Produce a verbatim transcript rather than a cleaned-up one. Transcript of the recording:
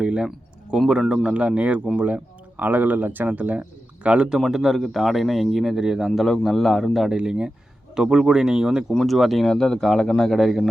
கொம்பு ரெண்டும் நல்லா நேர் கொம்பில், அழகுல லட்சணத்தில், கழுத்து மட்டும்தான் இருக்குது, தாடைன்னா எங்கேயுமே தெரியாது. அந்தளவுக்கு நல்லா அருந்தாடை இல்லைங்க. தொப்புள் கொடி நீங்கள் வந்து குமிஞ்சு பார்த்தீங்கன்னா தான் அது காலக்கண்ணா கிடாரி கண்ணா.